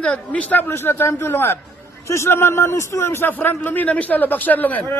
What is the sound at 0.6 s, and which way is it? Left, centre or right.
A man's voice, left.